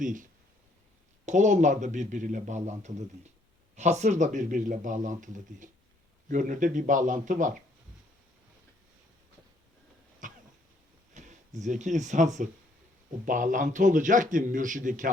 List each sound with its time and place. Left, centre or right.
0.0 s speech: right
10.2 s cough: right
11.1 s speech: right